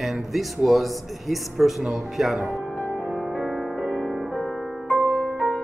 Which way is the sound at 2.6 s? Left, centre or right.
Left.